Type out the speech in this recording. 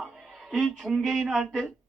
이 중개인 할 때.